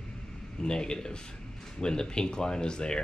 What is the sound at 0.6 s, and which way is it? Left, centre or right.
Speech, centre.